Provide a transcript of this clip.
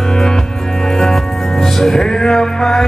Said, here am I.